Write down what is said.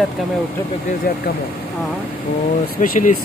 کم او ټریفک ډیر زیات کم و. او سپیشلی.